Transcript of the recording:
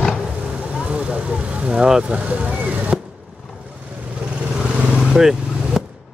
La otra. Uy.